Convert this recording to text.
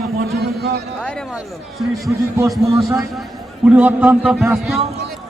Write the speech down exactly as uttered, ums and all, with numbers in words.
পর্যবেক্ষক বাইরে মারলো। শ্রী সুজিত বোস মহাশয়, উনি অত্যন্ত ব্যস্ত।